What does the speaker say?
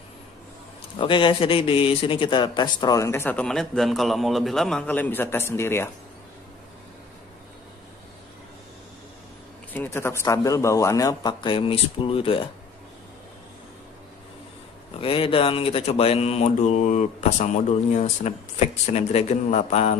Oke guys, jadi di sini kita tes scrolling tes 1 menit, dan kalau mau lebih lama kalian bisa tes sendiri ya. Ini tetap stabil bawaannya pakai Mi 10 itu ya. Oke, dan kita cobain modul, pasang modulnya Snapdragon 8.